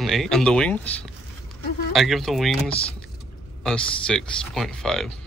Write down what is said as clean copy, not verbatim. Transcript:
An 8. And the wings? I give the wings a 6.5.